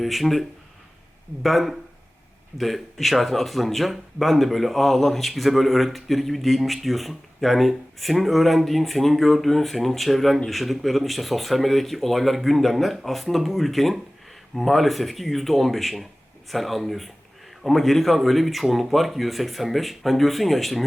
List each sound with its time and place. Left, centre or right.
0.0 s speech: centre